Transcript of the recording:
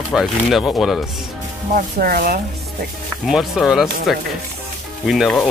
Fries. We never order this. Mozzarella stick. Mozzarella stick. We never